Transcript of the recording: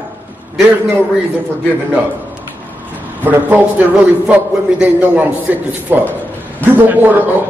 There's no reason for giving up. For the folks that really fuck with me, they know I'm sick as fuck. You can order a